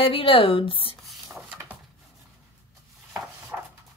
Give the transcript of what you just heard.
Heavy loads.